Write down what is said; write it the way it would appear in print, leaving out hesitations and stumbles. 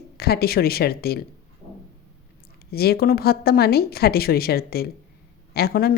খাঁটি সরিষার তেল। যে কোনো ভর্তা মানেই খাঁটি সরিষার তেল। এখন আমি